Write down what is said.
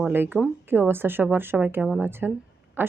আলাইকুম। কি অবস্থা সবার? সবাই কেমন আছেন?